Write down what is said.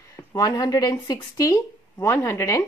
160, 100.